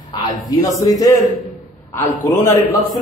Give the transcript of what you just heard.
على ال venous return، على ال coronary blood.